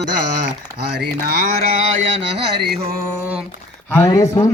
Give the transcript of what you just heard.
Hari Narayana Hari Om Hari.